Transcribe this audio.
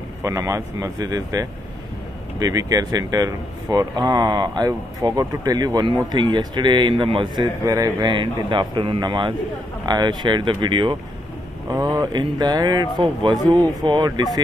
For namaz, masjid is there. Baby care center for... I forgot to tell you one more thing. Yesterday in the masjid where I went in the afternoon namaz, I shared the video. In that, for wuzu, for disabled.